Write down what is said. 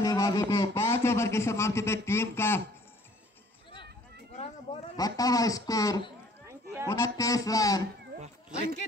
बल्लेबाजों को 5 ओवर की समाप्ति पे टीम का बढ़ता हुआ स्कोर 29 रन।